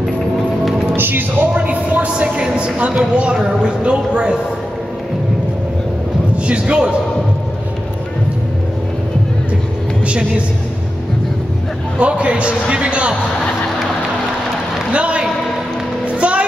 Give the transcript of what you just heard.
She's already 4 seconds underwater with no breath. She's good. The question is, okay, she's giving up. 9, 5.